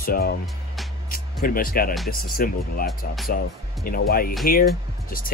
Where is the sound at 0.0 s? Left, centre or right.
Left.